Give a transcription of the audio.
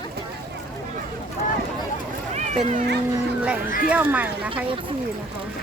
เป็นแหล่งเที่ยวใหม่นะคะ FC นะคะ